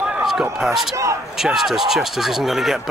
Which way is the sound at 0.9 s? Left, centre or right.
Right.